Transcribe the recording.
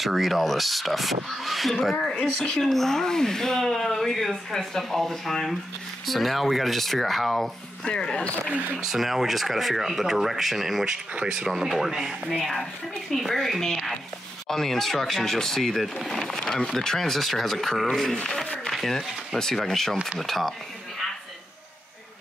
To read all this stuff. Where is Q1? We do this kind of stuff all the time. So now we got to just figure out how. There it is. So now we just got to figure out the direction in which to place it on the board. Mad. That makes me very mad. On the instructions, you'll see that the transistor has a curve in it. Let's see if I can show them from the top.